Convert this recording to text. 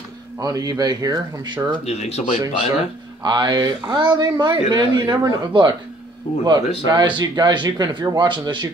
On eBay here, I'm sure. Do you think somebody would buy that? They might, man. You never know. Look, Ooh, guys, you can, if you're watching this, you